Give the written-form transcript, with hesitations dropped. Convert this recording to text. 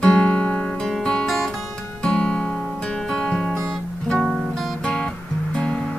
(no speech)